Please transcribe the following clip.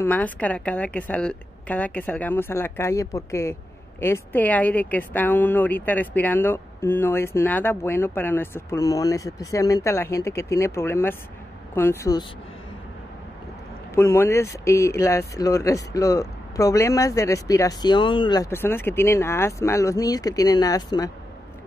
Máscara cada que salgamos a la calle, porque este aire que está uno ahorita respirando no es nada bueno para nuestros pulmones, especialmente a la gente que tiene problemas con sus pulmones y los problemas de respiración, las personas que tienen asma, los niños que tienen asma.